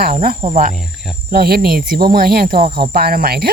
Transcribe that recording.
าวเนาะ เพราะว่า แม่นครับ เลาะเห็ดนี่สิบ่เมื่อยแฮงท่อเข้าป่าหน่อไม้เด้อ